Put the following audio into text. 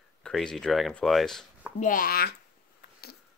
Crazy dragonflies. Yeah.